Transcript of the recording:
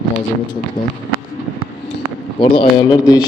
Malzeme topla. Bu arada ayarlar değişti.